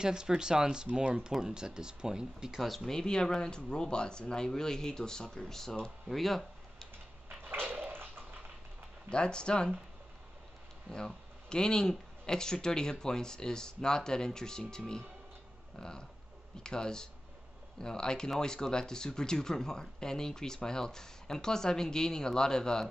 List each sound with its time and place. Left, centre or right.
0.0 s speech: centre
2.9 s speech: centre
7.2 s a sound: right
9.1 s speech: centre
10.9 s speech: centre